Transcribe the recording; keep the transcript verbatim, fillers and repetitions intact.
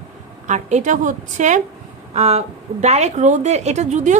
আর এটা হচ্ছে ডাইরেক্ট রোদের, এটা যদিও।